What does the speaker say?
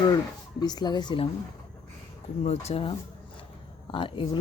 বীজ লাগাইছিলাম, কুমড়োর চারা, আর এগুলো।